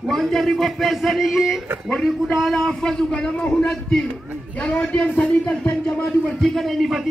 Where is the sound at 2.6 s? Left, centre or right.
Centre.